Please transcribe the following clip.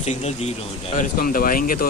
Signal zero हो जाएगा। अगर इसको हम दबाएंगे तो।